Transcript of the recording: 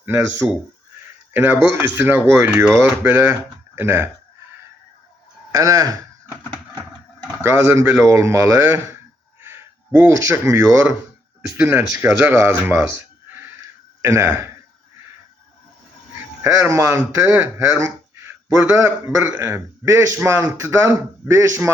Ne su. Ine bu üstüne koyuluyor böyle ine. Ene gazın böyle olmalı. Bu çıkmıyor. Üstünden çıkacak azmaz. Ine. Her mantı, burada bir 5 mantıdan 5.